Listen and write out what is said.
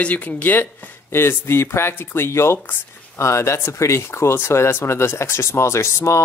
You can get is the Practically Yolks. That's a pretty cool toy. That's one of those extra smalls or small.